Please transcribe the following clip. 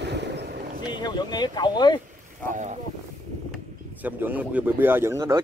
Xi theo dựng ngay cái cầu ấy. Xem dựng bia dựng nó đỡ.